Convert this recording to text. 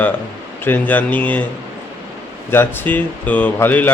Train জার্নিয়ে যাচ্ছি, তো ভালোই।